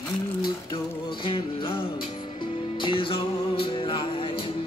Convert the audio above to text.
You adore can love is all that I can.